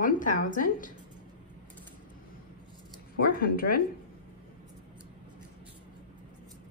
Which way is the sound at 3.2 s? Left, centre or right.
Left.